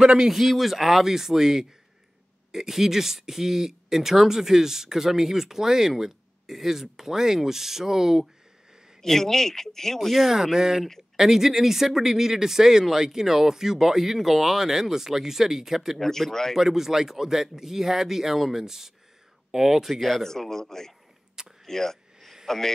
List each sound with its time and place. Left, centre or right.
0.0 s a man's voice: right
0.3 s speech: centre
9.0 s speech: centre
9.9 s speech: centre
16.0 s speech: centre
16.5 s speech: centre
20.2 s speech: centre
21.6 s a sound: centre